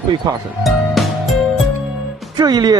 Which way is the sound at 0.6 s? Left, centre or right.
Centre.